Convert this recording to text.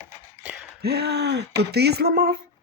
То ти зламав?